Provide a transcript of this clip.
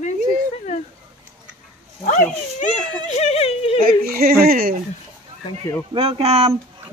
Beni çeksene. Okay. Thank you. Welcome.